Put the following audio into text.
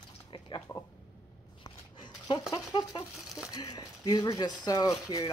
There you go. These were just so cute.